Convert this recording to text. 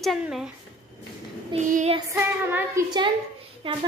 Kitchen में। तो ये ऐसा है हमारा किचन। यहाँ पे।